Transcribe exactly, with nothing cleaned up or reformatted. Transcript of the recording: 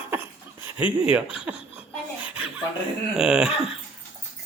ஐயோ. பண்றது.